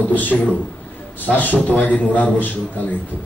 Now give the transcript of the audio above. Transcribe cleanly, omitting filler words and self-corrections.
ದೃಶ್ಯಗಳು ಶಾಶ್ವತವಾಗಿ ನೂರಾರು ವರ್ಷಗಳ ಕಾಲ ಇತ್ತು.